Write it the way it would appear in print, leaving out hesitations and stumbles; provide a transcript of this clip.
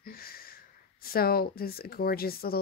So this gorgeous little